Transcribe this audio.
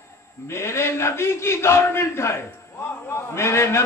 मेरे नबी की गवर्नमेंट है, मेरे नबी।